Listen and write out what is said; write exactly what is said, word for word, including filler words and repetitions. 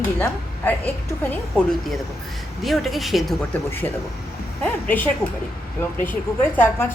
দিলাম আর একটুখানি হলুদ দিয়ে দেবো, দিয়ে ওটাকে সেদ্ধ করতে বসিয়ে দেবো, হ্যাঁ, প্রেশার কুকারে। এবং প্রেশার কুকারে চার পাঁচ।